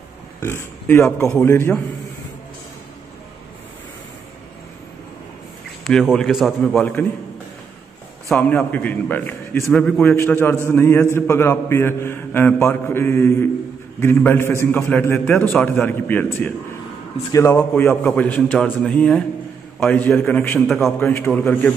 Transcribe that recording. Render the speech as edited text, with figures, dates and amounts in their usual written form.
ये आपका hall area, ये हॉल के साथ में बालकनी, सामने आपके ग्रीन बेल्ट। इसमें भी कोई एक्स्ट्रा चार्जेस नहीं है, सिर्फ अगर आप park green belt facing का फ्लैट लेते हैं तो 60,000 की PLC है। इसके अलावा कोई आपका पोजीशन चार्ज नहीं है। IGL connection तक आपका इंस्टॉल करके।